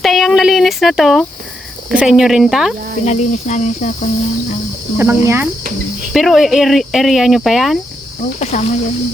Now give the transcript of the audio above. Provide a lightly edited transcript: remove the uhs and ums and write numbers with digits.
Tayang nalinis na to. Sa inyo rin ta? Pinalinis namin sa kanyan. Sa Mangyan? Pero area nyo pa yan? Oo, kasama yan.